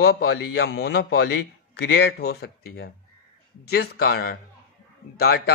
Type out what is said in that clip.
Duopoly या monopoly create हो सकती है, जिस कारण डाटा।